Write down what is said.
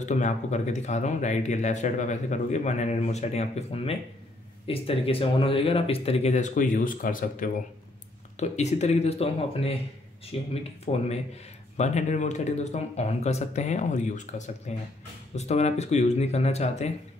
दोस्तों मैं आपको करके दिखा रहा हूँ, राइट या लेफ्ट साइड पर आप ऐसे करोगे one handed mode setting आपके फ़ोन में इस तरीके से ऑन हो जाएगी और आप इस तरीके से इसको यूज़ कर सकते हो। तो इसी तरीके से दोस्तों हम अपने Xiaomi के फ़ोन में one handed mode setting दोस्तों हम ऑन कर सकते हैं और यूज़ कर सकते हैं। दोस्तों अगर आप इसको यूज़ नहीं करना चाहते।